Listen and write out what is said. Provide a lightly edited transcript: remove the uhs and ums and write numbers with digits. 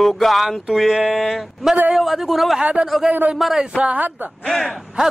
Gacantuye. Madeeyow, adiguna waxaadan ogaynoy maraysaa hadda. Ha.